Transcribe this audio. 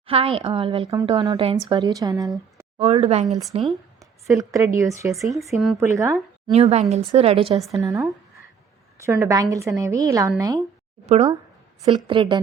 Hi all, welcome to Anu Trends for you channel. Old బ్యాంగిల్స్ని silk thread use చేసి సింపుల్గా new bangles ready చేస్తున్నాను. చూడండి, bangles అనేవి ఇలా ఉన్నాయి. ఇప్పుడు సిల్క్ థ్రెడ్.